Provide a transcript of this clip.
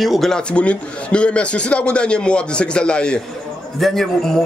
Ougan Latibonit, nou remèsye w. Si ta gon dènye mo w ap di, se kisa l ta ye? Dènye mo.